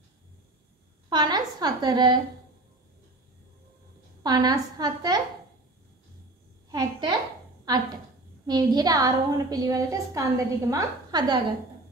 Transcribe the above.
54, 57, 68. මේ විදිහට ආරෝහණ පිළිවෙලට ස්කන්ධ ටික මං හදාගත්තා.